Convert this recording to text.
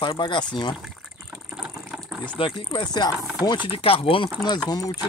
Sai o bagacinho, ó. Isso daqui que vai ser a fonte de carbono que nós vamos utilizar.